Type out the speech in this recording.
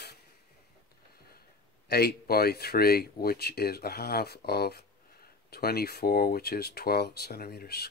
8 by 3, which is a half of 24, which is 12 centimeters.